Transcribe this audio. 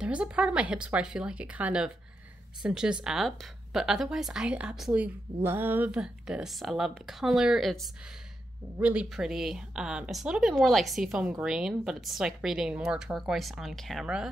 There is a part of my hips where I feel like it kind of cinches up, but otherwise I absolutely love this. I love the color. It's really pretty. It's a little bit more like seafoam green, but it's like reading more turquoise on camera.